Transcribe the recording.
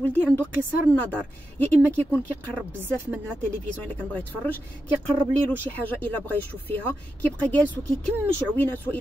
ولدي عنده قصر النظر، يا اما كيكون كيقرب بزاف من la télévision الا كان بغى يتفرج، كيقرب ليلو شي حاجة الا بغى يشوف فيها، كيبقى جالس وكيكمش عويناتو.